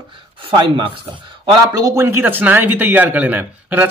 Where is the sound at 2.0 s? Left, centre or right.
Right.